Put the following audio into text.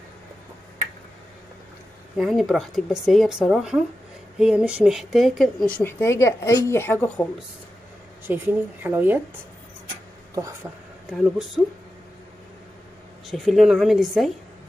يعني براحتك. بس هي بصراحة هي مش محتاجه اي حاجة خالص. شايفين الحلويات تحفة. تعالوا بصوا، شايفين لونها عامل إزاي؟